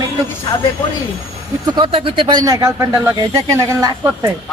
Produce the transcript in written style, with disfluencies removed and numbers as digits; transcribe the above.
একটু সার্ভে করি, একটু কথা কইতে পারি না গার্লফ্রেন্ডের লগে, এটা কেন এখন লাগ করতে।